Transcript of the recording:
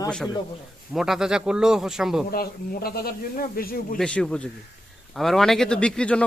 পোষাবে। মোটা তাজা করলেও সম্ভব। মোটা তাজার জন্য বেশি উপযোগী। বেশি উপযোগী। আবার অনেকে তো বিক্রির জন্য।